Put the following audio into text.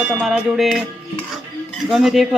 તમારા જોડે ગમે તે એક.